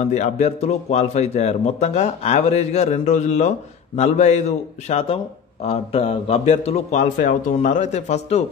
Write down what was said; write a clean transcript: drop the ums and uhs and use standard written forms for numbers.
మంది అభ్యర్థులు క్వాలిఫై అయ్యారు. మొత్తంగా యావరేజ్గా 2 రోజుల్లో 45% అభ్యర్థులు క్వాలిఫై అవుతూ ఉన్నారు. అయితే ఫస్ట్